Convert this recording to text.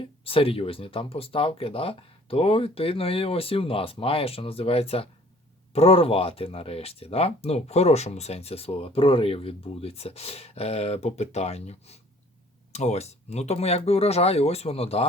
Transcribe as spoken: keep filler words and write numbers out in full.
серйозні там поставки, да, то, відповідно, і ось і в нас має, що називається, прорвати нарешті. Да? Ну, в хорошому сенсі слова, прорив відбудеться е, по питанню. Ось. Ну, тому якби урожай, ось воно, да.